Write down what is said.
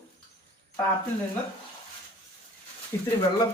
ടാപ്പിൽ നിന്ന് ഇത്തിരി വെള്ളം.